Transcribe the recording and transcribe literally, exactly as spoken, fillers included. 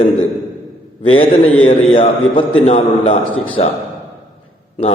എന്ത്? വേദനയേറിയ വിപത്തിനാലുള്ള ശിക്ഷ.